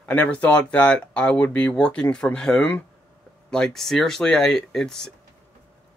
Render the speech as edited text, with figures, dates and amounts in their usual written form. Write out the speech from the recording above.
I never thought that I would be working from home. Like, seriously, it's